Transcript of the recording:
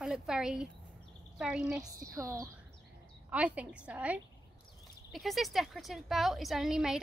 I look very, very mystical. I think so. Because this decorative belt is only made